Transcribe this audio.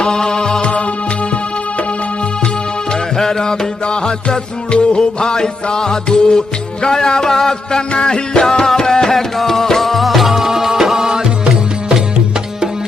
रविदास सुनो भाई साधु, गया वक्त नहीं आवेगा।